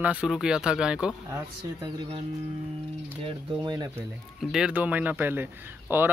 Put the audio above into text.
शुरू किया था गाय को? आज से तकरीबन 1.5-2 महीना पहले। 1.5-2 महीना पहले। और।